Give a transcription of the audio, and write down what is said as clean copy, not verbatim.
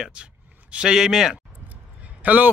Say amen. Hello,